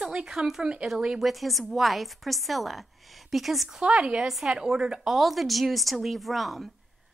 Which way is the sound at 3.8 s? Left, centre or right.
Centre.